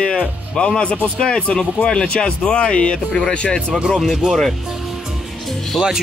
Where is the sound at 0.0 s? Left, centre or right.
Left.